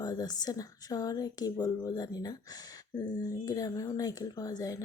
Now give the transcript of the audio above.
পাওয়া যাচ্ছে না। শহরে কি বলবো জানি না, গ্রামেও নারকেল পাওয়া যায় না।